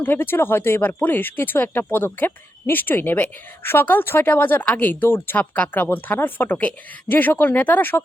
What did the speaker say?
ভেবেছিল হয়তো এবার পুলিশ কিছু একটা পদক্ষেপ নিশ্চয়ই নেবে। সকাল 6টা বাজার আগেই দৌড়ঝাঁপ কাকড়াবন থানার ফটকে। যে সকল নেতারা সকাল